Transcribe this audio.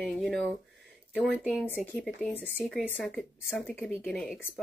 You know, doing things and keeping things a secret. Something could be getting exposed.